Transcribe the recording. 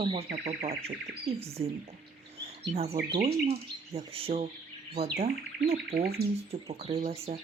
Можна побачити і взимку. На водоймах, якщо вода не повністю покрилася.